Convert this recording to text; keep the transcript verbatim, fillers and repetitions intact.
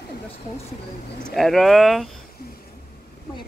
Dat is schoolste leuk, hè? Erg. Maar je